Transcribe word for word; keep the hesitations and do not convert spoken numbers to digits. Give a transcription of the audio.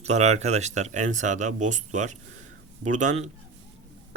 Var arkadaşlar. En sağda boost var. Buradan.